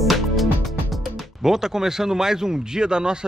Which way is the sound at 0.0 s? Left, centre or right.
Centre.